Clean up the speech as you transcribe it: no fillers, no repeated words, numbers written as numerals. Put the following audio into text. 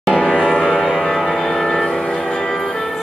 (no speech)